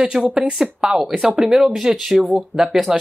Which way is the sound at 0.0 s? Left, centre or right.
Right.